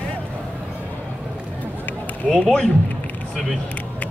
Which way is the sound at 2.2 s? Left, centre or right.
Centre.